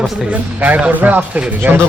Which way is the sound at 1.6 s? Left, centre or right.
Right.